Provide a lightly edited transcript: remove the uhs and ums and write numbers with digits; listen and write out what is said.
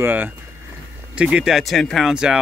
To get that 10 pounds out.